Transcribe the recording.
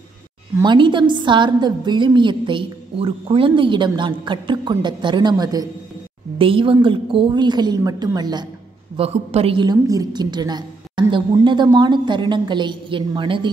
மனிதம் சார்ந்த விழுமியத்தை ஒரு குழந்தையிடம் நான் கற்றுக்கொண்ட தருணம் அது. தெய்வங்கள் கோவில்களில் மட்டுமல்ல, வகுப்பறையிலும் இருக்கின்றன. அந்த உன்னதமான தருணங்களை என் மனதில்.